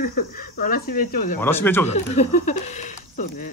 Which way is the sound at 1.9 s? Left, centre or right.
Centre.